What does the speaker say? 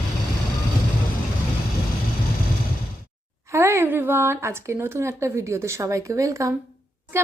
Hello everyone, আজকে নতুন একটা ভিডিওতে সবাইকে welcome. আজকে।